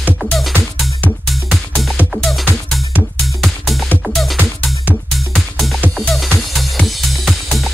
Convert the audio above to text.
(no speech)